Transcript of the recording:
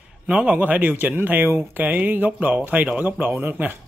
Nó còn có thể điều chỉnh theo cái góc độ, thay đổi góc độ nữa nè.